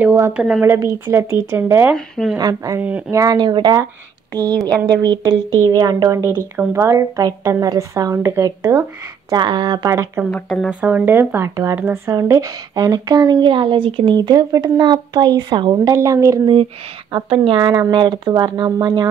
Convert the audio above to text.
Hello, അപ്പം നമ്മൾ ബീച്ചിലെത്തിയിട്ടുണ്ട്. ഞാനിവിടെ എന്റെ വീട്ടിൽ TV കണ്ടുകൊണ്ടിരിക്കുമ്പോൾ പെട്ടെന്നൊരു സൗണ്ട് കേട്ടു. പടക്കം പൊട്ടുന്ന സൗണ്ട്, പാട്ട് പാടുന്ന സൗണ്ട്. എനിക്കാണെങ്കിൽ ആലോചിക്കുന്നത് ഇത് എവിടുന്നാ അപ്പം ഈ സൗണ്ടെല്ലാം വരുന്നത്. അപ്പം ഞാൻ അമ്മേടെ അടുത്ത് പറഞ്ഞു, അമ്മ ഞാൻ.